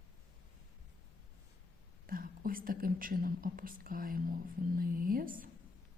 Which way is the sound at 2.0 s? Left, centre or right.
Right.